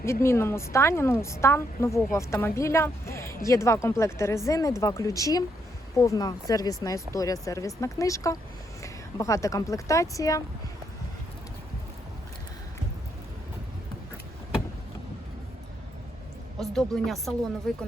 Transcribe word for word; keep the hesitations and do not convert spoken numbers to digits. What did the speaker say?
Відмінному стані, ну, стан нового автомобіля. Є два комплекти резини, два ключі, повна сервісна історія, сервісна книжка, багата комплектація. Оздоблення салону виконано.